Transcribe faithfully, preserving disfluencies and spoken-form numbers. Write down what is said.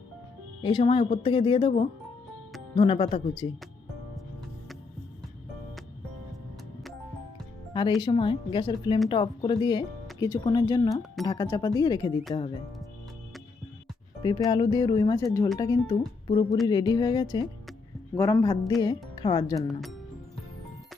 এই সময় উপর থেকে দিয়ে দেবো ধনেপাতা কুচি। আর এই সময় গ্যাসের ফ্লেমটা অফ করে দিয়ে কিছুক্ষণের জন্য ঢাকা চাপা দিয়ে রেখে দিতে হবে। পেঁপে আলু দিয়ে রুই মাছের ঝোলটা কিন্তু পুরোপুরি রেডি হয়ে গেছে গরম ভাত দিয়ে খাওয়ার জন্য।